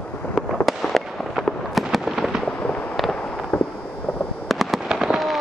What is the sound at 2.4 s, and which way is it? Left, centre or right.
Fireworks, centre.